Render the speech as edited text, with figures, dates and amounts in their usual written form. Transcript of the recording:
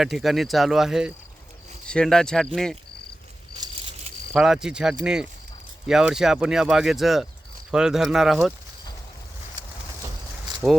या ठिकाणी चालू आहे. शेंडा छाटणी, फळाची छाटणी. यावर्षी आपण या बागेचं फळ धरणार आहोत. हो.